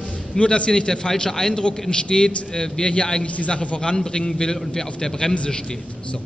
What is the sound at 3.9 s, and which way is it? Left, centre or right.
A man's voice, left.